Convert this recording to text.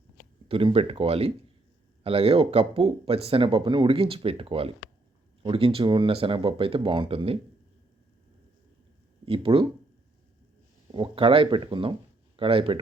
తురిమి పెట్టుకోవాలి. అలాగే ఒక కప్పు పచ్చిశనగపప్పుని ఉడికించి పెట్టుకోవాలి. ఉడికించి ఉన్న శనగపప్పు అయితే బాగుంటుంది. ఇప్పుడు ఒక కడాయి పెట్టుకుందాం. కడాయి.